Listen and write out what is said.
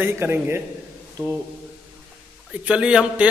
ही करेंगे। तो एक्चुअली हम टेस्ट।